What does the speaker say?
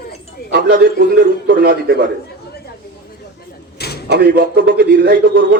আপনাদের প্রশ্নের উত্তর না দিতে পারে। আমি বক্তব্যকে দীর্ঘায়িত করব।